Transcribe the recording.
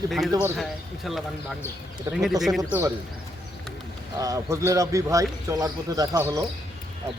ভাঙতে পারবে? হ্যাঁ, ইনশাল্লাহ ভাঙবে। এটা প্রত্যাশা করতে পারি। ফজলে রাব্বি ভাই, চলার পথে দেখা হলো।